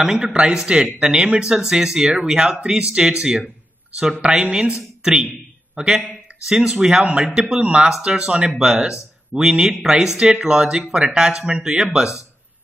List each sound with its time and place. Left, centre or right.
0.0 s a woman's voice: centre
5.8 s a woman's voice: centre